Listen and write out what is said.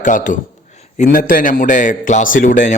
കാത്തു. ഇന്നത്തെ നമ്മുടെ ക്ലാസ്സിലൂടെ.